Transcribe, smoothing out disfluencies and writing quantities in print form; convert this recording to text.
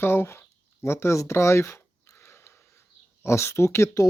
На тест-драйв. А стукіт то.